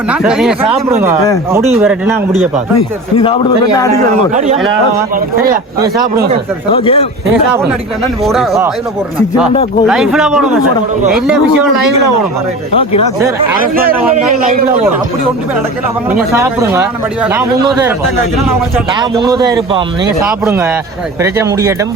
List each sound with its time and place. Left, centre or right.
0.1 s a man's voice: centre
3.2 s a man's voice: centre
6.7 s a man's voice: centre
8.2 s a man's voice: centre
9.8 s a man's voice: centre
13.1 s a man's voice: centre
13.6 s speech: right
16.1 s a man's voice: centre
18.9 s a man's voice: centre